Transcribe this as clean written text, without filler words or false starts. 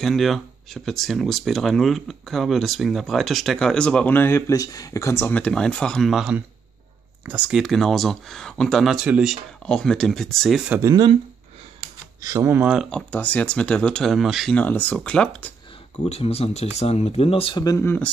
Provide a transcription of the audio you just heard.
Kennt ihr, ich habe jetzt hier ein USB 3.0 Kabel, deswegen der breite Stecker, ist aber unerheblich. Ihr könnt es auch mit dem einfachen machen. Das geht genauso. Und dann natürlich auch mit dem PC verbinden. Schauen wir mal, ob das jetzt mit der virtuellen Maschine alles so klappt. Gut, hier müssen wir natürlich sagen, mit Windows verbinden. Ist